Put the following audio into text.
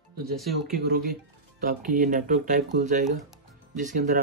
तो जैसे ओके करोगे तो आपकी ये नेटवर्क टाइप खुल जाएगा, जिसके अंदर।